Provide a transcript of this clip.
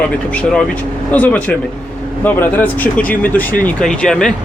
To przerobić. No zobaczymy. Dobra, teraz przechodzimy do silnika, idziemy.